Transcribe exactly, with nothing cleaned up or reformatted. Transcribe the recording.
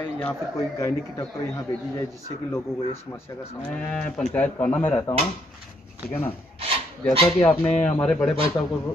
या फिर कोई गायनिक की डॉक्टर यहाँ भेजी जाए, जिससे कि लोगों को ये समस्या का सामना। मैं पंचायत काना में रहता हूँ, ठीक है ना। जैसा कि आपने हमारे बड़े भाई साहब को।